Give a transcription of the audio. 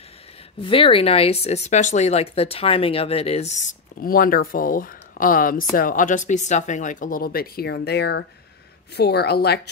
Very nice, especially like the timing of it is wonderful. So I'll just be stuffing like a little bit here and there. For